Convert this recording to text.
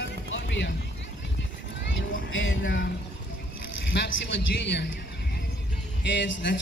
Andrea and Maximo Jr. is not.